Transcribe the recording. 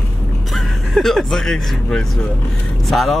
اصلا خیلی سورپرایز شدم. سلام.